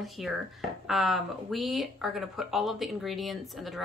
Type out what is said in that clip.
Here, we are going to put all of the ingredients and the